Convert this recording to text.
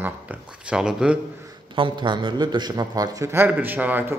Manatdır. Kupçalıdır. Tam təmirli, döşəmə parket. Hər bir şəraiti.